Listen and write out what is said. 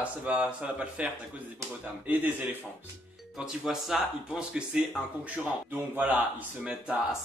Ça va pas le faire à cause des hippopotames et des éléphants aussi. Quand ils voient ça, ils pensent que c'est un concurrent. Donc voilà, ils se mettent à